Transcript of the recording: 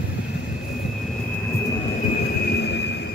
(no speech)